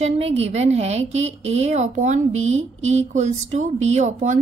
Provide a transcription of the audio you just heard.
में गिवन है कि a upon b equals to b upon